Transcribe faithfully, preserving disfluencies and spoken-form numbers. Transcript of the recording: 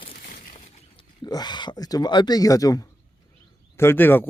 아, 좀 알배기가 좀 덜 돼갖고.